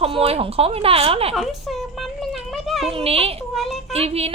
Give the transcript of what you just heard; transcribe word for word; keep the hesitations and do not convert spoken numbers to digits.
ขโมยของเขาไม่ได้แล้วแหละ ผมสืบมันมันยังไม่ได้ พรุ่งนี้ ตัวเลยครับ อี พี